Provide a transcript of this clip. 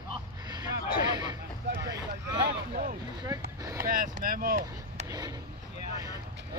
Pass, Memo.